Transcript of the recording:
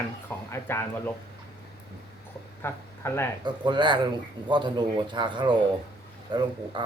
ของอาจารย์วรลบ ท่านแรก ก็คนแรกหลวงพ่อธนูชาคาโล แล้วหลวงปู่